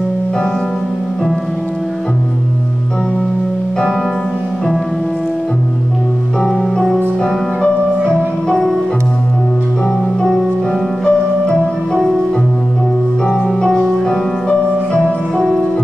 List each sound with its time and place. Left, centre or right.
7.2 s music: centre
11.1 s music: centre
13.3 s music: centre